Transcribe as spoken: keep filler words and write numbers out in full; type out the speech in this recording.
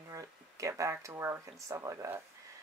get back to work and stuff like that.